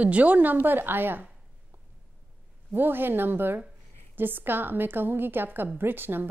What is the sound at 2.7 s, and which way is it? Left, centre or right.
A woman's voice, right.